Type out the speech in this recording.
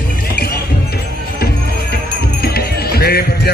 Oke, persiapan.